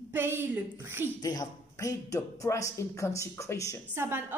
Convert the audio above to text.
Paye le prix. They have paid the price in consecration. Sa bann.